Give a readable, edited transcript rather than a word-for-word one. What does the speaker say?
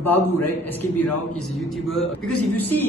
Babu, right? SKB Rao, he's a YouTuber. Because if you see